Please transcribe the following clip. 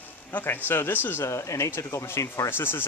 Okay, so this is an atypical machine for us. This is